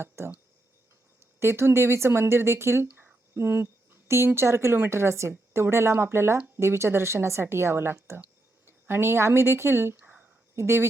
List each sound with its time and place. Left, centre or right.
1.4 s speech: right
3.3 s a sound: right
4.3 s speech: right
10.5 s speech: right